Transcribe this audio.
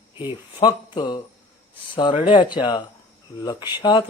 हे फक्त सरड्याच्या लक्षात.